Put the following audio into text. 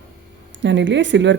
ನಾನಿಲ್ಲಿ ಸಿಲ್ವರ್.